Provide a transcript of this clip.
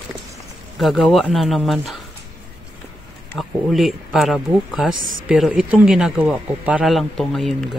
Gagawa na naman ako uli para bukas. Pero itong ginagawa ko para lang to ngayon, guys.